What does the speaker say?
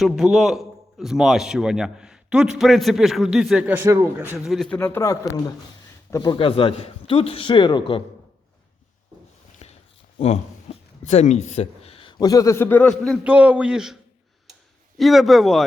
Щоб було змащування. Тут, в принципі, ж дивіться, яка широка. Зараз вилізти на трактор надо та показати. Тут широко. О, це місце. Ось ти собі розплінтовуєш і вибиваєш.